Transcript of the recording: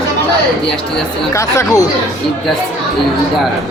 চাকু দিয়ে আসতে যাচ্ছিলাম। কার চাকু? ঈদগাহ, ঈদার।